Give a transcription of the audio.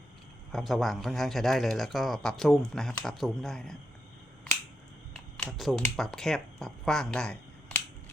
ความสว่างค่อนข้างใช้ได้เลย แล้วก็ปรับซูมนะครับ ปรับซูมได้นะ ปรับซูม ปรับแคบ ปรับกว้างได้